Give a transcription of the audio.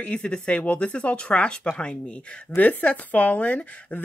Easy to say, well, this is all trash behind me. This that's fallen.